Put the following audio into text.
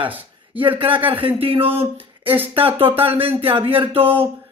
Y el crack argentino está totalmente abierto.